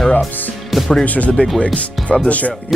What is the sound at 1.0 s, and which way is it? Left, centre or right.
Speech, left.